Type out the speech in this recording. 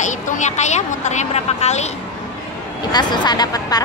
Hitung ya kak ya, muternya berapa kali. Kita susah dapat.